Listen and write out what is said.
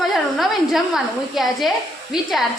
મજાનું નવીન જમવાનું મૂક્યા છે વિચાર.